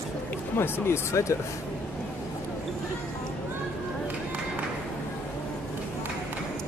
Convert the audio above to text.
Guck mal, Cindy ist Zweite.